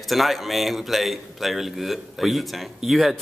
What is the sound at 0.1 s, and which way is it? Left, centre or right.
A man's voice, centre.